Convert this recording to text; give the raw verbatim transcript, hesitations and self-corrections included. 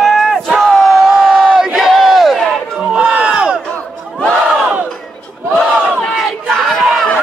Sangue!